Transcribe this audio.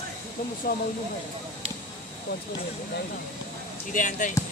Nó một so mấy luôn rồi. Còn chưa để đây. Chỉ đèn đây.